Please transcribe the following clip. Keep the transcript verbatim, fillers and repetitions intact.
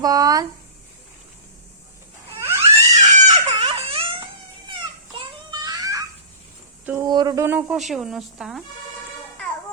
Ball. तू ओरडू नको शिव नुसता.